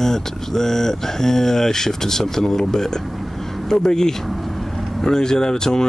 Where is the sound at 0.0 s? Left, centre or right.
Centre.